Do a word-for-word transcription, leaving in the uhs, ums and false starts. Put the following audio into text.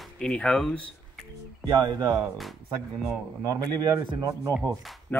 Any hose? Yeah, the you know, normally we are using not no hose. No.